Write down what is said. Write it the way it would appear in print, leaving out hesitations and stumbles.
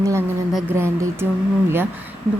അങ്ങനെ എന്താ ഗ്രാൻഡായിട്ടൊന്നുമില്ല. ഇത്.